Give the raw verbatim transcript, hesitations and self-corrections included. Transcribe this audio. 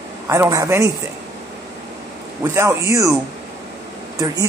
I don't have anything. Without you, there is.